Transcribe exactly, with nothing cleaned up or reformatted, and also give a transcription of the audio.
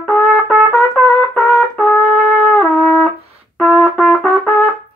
(no speech)